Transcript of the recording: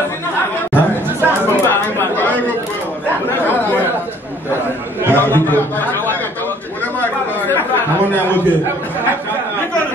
Biko. Nwanne ya nwoke.